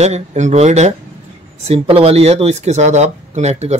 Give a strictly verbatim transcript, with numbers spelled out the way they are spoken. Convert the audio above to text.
है, एंड्रॉयड है, सिंपल वाली है, तो इसके साथ आप कनेक्ट कर।